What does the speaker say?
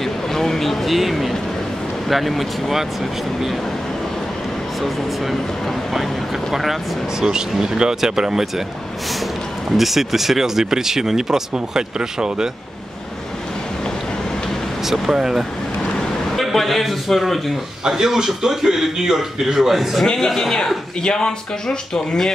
Новыми идеями, дали мотивацию, чтобы я создал свою компанию, корпорацию. Слушай, нифига у тебя прям эти действительно серьезные причины. Не просто побухать пришел, да? Все правильно. Я болею за свою родину. А где лучше, в Токио или в Нью-Йорке переживается? Не-не-не-не, я вам скажу, что мне